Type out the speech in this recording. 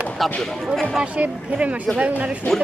কাটবে না। ওই যে পাশে ফেরে মাসে ভাই ওনারা।